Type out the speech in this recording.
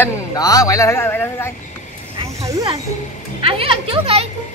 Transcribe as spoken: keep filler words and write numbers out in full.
Đó, quay lên thử coi, quay lên thử coi. Ăn thử rồi. Anh Hiếu ăn trước đi.